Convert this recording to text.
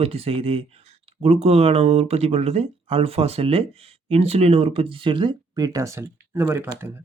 உற்பத்தி செய்யுது. குளுக்கோகானை உற்பத்தி பண்ணுறது ஆல்ஃபா செல்லு, இன்சுலினை உற்பத்தி செய்கிறது பீட்டா செல். இந்த மாதிரி பார்த்துங்க.